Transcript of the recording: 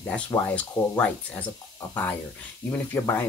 That's why it's called rights as a buyer. Even if you're buying